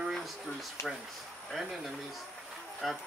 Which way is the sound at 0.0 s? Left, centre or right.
Centre.